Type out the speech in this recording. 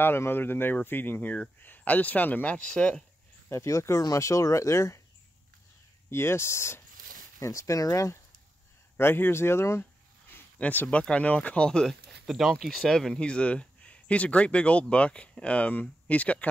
Them other than they were feeding here. I just found a match set. If you look over my shoulder right there, yes, and spin around, right here's the other one. And it's a buck I know I call the Donkey 7. He's a great big old buck. He's got kind